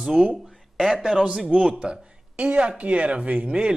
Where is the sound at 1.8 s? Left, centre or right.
Right.